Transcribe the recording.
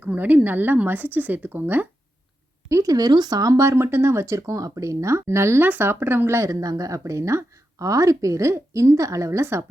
முன்னாடி நல்லா மசிச்சு சேர்த்துக்கோங்க. வீட்டில் வெறும் சாம்பார் மட்டும்தான் வச்சுருக்கோம் அப்படின்னா, நல்லா சாப்பிட்றவங்களா இருந்தாங்க அப்படின்னா 6 பேர் இந்த அளவில் சாப்பிடலாம்.